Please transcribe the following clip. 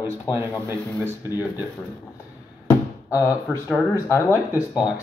Was planning on making this video different. For starters, I like this box.